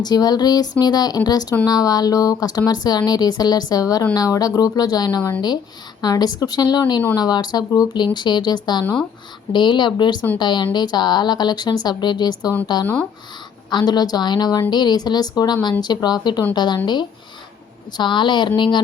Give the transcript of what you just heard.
Jewelleries మీద interest ఉన్న వాళ్ళు, కస్టమర్స్ కానీ రీసెల్లర్స్ ఎవరు ఉన్నా కూడా గ్రూప్లో జాయిన్ అవ్వండి. డిస్క్రిప్షన్లో నేను నా WhatsApp group link share చేస్తాను. డైలీ అప్డేట్స్ ఉంటాయండి. చాలా కలెక్షన్స్ అప్డేట్ చేస్తూ ఉంటాను. అందులో జాయిన్ అవ్వండి. రీసెల్లర్స్ కూడా మంచి ప్రాఫిట్ ఉంటుందండి. చాలా ఎర్నింగ్.